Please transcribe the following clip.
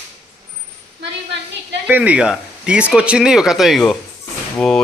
మరి ఇవన్నీ ఇట్లా అయిపోయింది ఇక తీసుకొచ్చింది ఒక కథ ఇగో. ఓ.